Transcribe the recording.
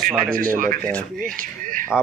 अपना भी ले लेते हैं। आप।